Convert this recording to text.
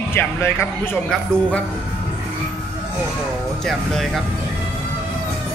แจ่มเลยครับคุณผู้ชมครับดูครับ โอ้โหแจ่มเลยครับ